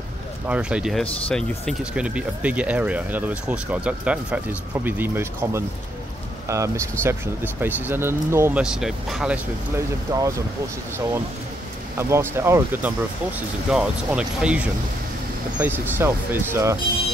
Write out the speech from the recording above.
An Irish lady here saying you think it's going to be a bigger area, in other words, horse guards. That in fact is probably the most common misconception, that this place is an enormous, palace with loads of guards on horses and so on. And whilst there are a good number of horses and guards on occasion, the place itself is